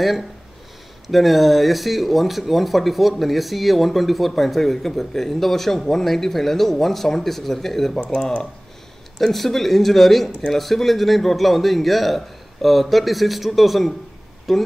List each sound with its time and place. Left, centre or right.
1.0 s speech: centre
8.1 s speech: centre
9.2 s speech: centre